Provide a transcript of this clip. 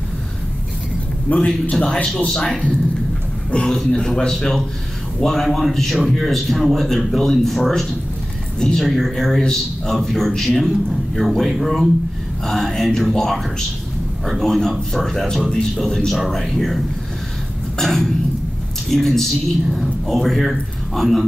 Moving to the high school site, we're looking at the Westfield. What I wanted to show here is kind of what they're building first. These are your areas of your gym, your weight room, and your lockers are going up first. That's what these buildings are right here. You can see over here on the